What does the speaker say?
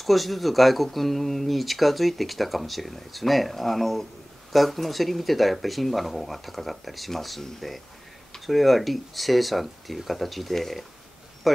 少しずつ外国に近づいてきたかもしれないですね。外国の競り見てたらやっぱり牝馬の方が高かったりしますんで、それは利生産っていう形で、やっぱり。